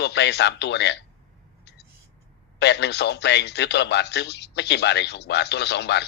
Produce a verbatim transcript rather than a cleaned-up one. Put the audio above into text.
ตัวแปลงสามตัวเนี่ย แปดหนึ่งสองแปลงซื้อตัวละบาทซื้อไม่กี่บาทเองหกบาทตัวละสองบาท